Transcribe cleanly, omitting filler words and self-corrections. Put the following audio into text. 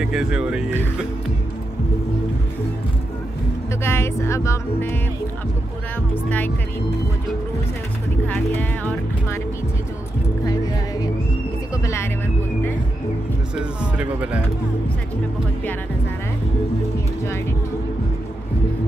कैसे हो रही है? तो गाइस अब हमने आपको पूरा मुस्ताई करीम वो जो क्रूज़ है उसको दिखा दिया है और हमारे पीछे जो दिखाई दे रहा है इसी को बेलाय रिवर बोलते हैं। This is river Belaya. सच में बहुत प्यारा नज़ारा है। We enjoyed it.